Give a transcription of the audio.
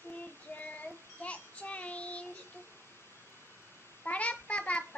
To just get changed. Ba-da-ba-ba.